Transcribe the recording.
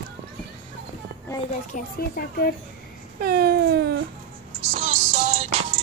Now you guys can't see it that good.